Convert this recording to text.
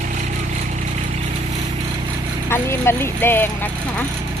อันนี้มะลิแดงนะคะ